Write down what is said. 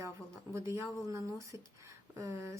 Бо диявол наносить.